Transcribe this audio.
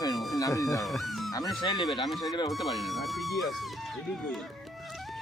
আমি সেই লেভেল, আমি সেই লেভেল হতে পারি না। ঠিকই আছে, এটাই কই।